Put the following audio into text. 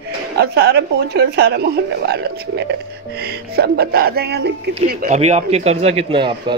और सारे पूछ लो, सारे मोहल्ले वालों से मेरे सब बता देंगे ना कितनी। अभी आपके कर्जा कितना है आपका?